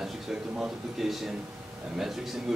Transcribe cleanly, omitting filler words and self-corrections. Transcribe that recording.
Matrix vector multiplication and matrix inversion.